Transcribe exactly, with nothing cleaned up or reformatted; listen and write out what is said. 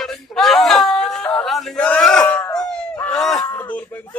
آ یار۔